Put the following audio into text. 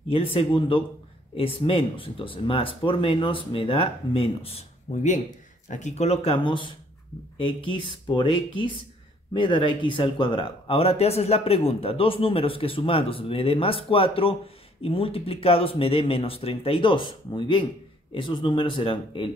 Y el segundo es menos. Entonces, más por menos me da menos. Muy bien. Aquí colocamos x por x me dará x al cuadrado. Ahora te haces la pregunta. Dos números que sumados me dé más 4 y multiplicados me dé menos 32. Muy bien. Esos números serán el